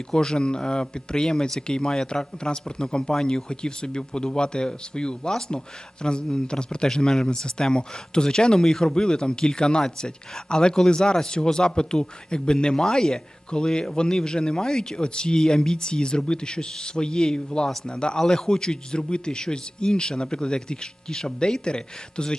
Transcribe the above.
Кожен підприємець, який має транспортну компанію, хотів собі побудувати свою власну transportation management систему, то, звичайно, ми їх робили там кільканадцять. Але коли зараз цього запиту якби немає, коли вони вже не мають оцієї амбіції зробити щось своє власне, да, але хочуть зробити щось інше, наприклад, як ті ж апдейтери, то, звичайно,